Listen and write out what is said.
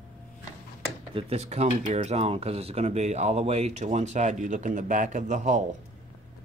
that this comb gear is on, because it's going to be all the way to one side. You look in the back of the hull.